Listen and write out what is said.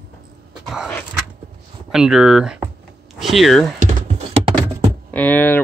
Under here, and